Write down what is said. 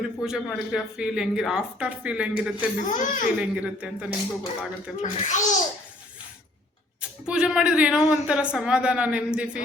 ಪೂಜೆ ಮಾಡಿದರೆ ಆ ಫೀಲ್ ಆಫ್ಟರ್ ಫೀಲ್ ಹೆಂಗಿರುತ್ತೆ, ಬಿಫೋರ್ ಫೀಲ್ ಹೆಂಗಿರುತ್ತೆ ಅಂತ ನಿಮಗೂ ಗೊತ್ತಾಗುತ್ತೆ ಫ್ರೆಂಡ್ಸ್. ಪೂಜೆ ಮಾಡಿದ್ರೆ ಏನೋ ಒಂಥರ ಸಮಾಧಾನ, ನೆಮ್ಮದಿ.